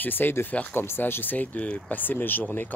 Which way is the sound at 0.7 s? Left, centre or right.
Left.